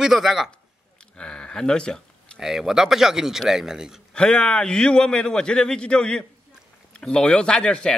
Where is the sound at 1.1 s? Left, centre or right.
Centre.